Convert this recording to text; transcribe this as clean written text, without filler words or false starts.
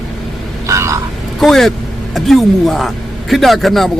မှန်ပါ ကိုယ့်ရဲ့အပြုအမူဟာခိတ္တခဏ။